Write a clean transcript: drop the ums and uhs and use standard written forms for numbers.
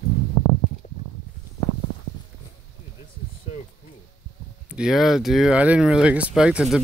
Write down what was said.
Dude, this is so cool. Yeah, dude, I didn't really expect it to